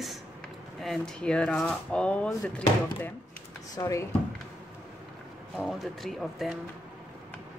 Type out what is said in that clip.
And here are all the three of them. Sorry, all the three of them.